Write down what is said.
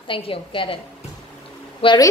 Thank you. Get it. Where is